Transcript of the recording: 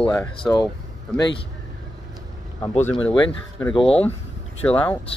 There. So for me, I'm buzzing with a win. I'm going to go home, chill out.